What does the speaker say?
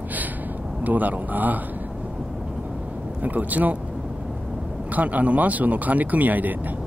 どうだろうな。なんかうちのマンションの管理組合で。